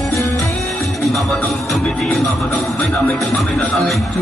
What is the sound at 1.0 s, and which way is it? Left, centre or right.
Music, centre.